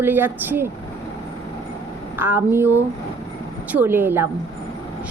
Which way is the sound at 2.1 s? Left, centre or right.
Centre.